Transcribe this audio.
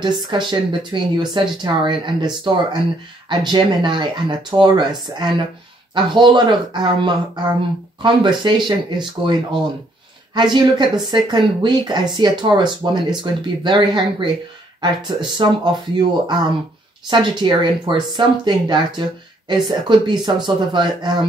Discussion between you, Sagittarian, and the store, and a Gemini and a Taurus, and a whole lot of conversation is going on. As you look at the second week, I see a Taurus woman is going to be very angry at some of you Sagittarian for something that is could be some sort of a